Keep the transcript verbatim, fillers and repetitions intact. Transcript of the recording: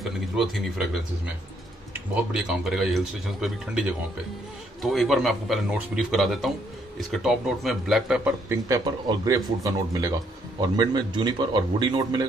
करने की जरूरत ही नहीं फ्रेग्रेंसेज में। बहुत बढ़िया काम करेगा ये हिल स्टेशन पे भी, ठंडी जगहों पे। तो एक बार मैं आपको पहले नोट्स ब्रीफ करा देता हूँ। इसके टॉप नोट में black pepper, pink paper और ग्रेप फ्रूट का नोट मिलेगा और मिड में जूनिपर और वुडी नोट मिलेगा।